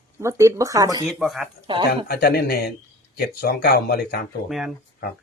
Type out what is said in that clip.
บ่ติดบ่ขัด บ่ติดบ่ขัด อาจารย์เน้นให้729มาเลขสามตัว แมน ครับ